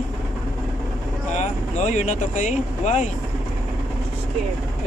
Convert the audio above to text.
No, you're not okay? Why? Scared.